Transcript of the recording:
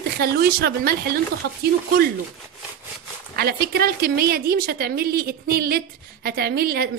تخلوه يشرب الملح اللي انتوا حاطينه كله. على فكرة الكمية دي مش هتعمل لي 2 لتر، هتعمل.